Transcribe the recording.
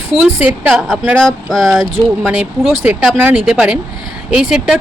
ফুল সেটটা আপনারা মানে পুরো সেটটা আপনারা নিতে পারেন। এই সেটটা।